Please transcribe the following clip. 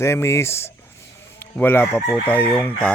Semis, wala pa po tayong.